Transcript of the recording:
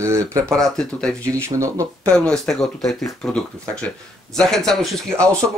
Preparaty tutaj widzieliśmy, no pełno jest tego tutaj tych produktów. Także zachęcamy wszystkich, a osobom,